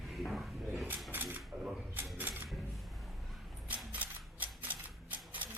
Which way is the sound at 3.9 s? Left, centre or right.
Right.